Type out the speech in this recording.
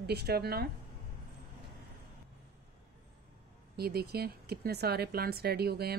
Disturb ना हो। ये देखिए कितने सारे प्लांट्स रेडी हो गए हैं।